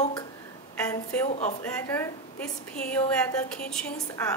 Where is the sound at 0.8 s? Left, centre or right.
Centre.